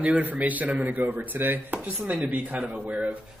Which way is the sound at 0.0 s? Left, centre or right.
Right.